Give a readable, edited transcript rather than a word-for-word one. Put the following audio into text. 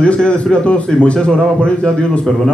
Dios quería destruir a todos y Moisés oraba por ellos, ya Dios los perdonaba.